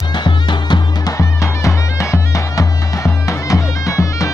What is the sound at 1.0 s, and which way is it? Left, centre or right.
Music, left.